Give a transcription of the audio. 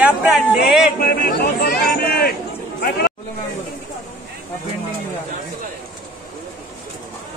Branded.